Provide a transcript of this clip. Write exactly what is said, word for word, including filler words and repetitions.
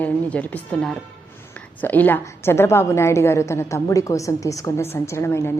జరిపిస్తున్నారు. So ఇలా చంద్రబాబు నాయుడు గారు తన తమ్ముడి కోసం తీసుకున్న సంచలనమైన.